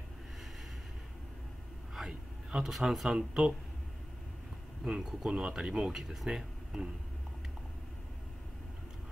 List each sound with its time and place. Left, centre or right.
2.0 s speech: centre
3.2 s speech: centre
4.8 s speech: centre